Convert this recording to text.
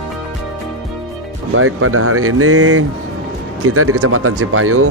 Baik, pada hari ini kita di Kecamatan Cipayung